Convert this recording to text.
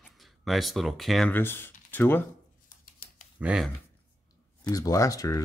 Nice little canvas Tua. Man, these blasters.